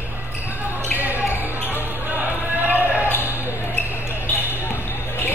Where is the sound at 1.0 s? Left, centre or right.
Right.